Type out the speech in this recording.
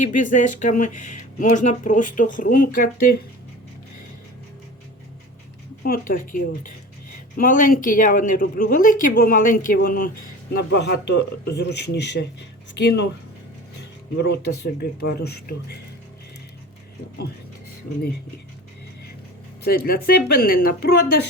Бізешками можна просто хрумкати. Отакі от. Маленькі я не роблю великі, бо маленькі воно набагато зручніше. Вкинув в рота собі пару штук. Ось десь вони. Це для себе, не на продаж.